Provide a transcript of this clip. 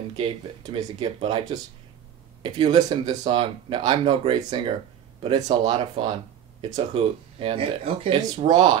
gave it to me as a gift. But I just, if you listen to this song, now I'm no great singer, but it's a lot of fun. It's a hoot, and it's raw.